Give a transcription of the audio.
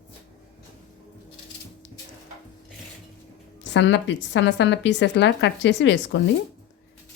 సన్న సన్న పీసెస్లా కట్ చేసి వేసుకోండి.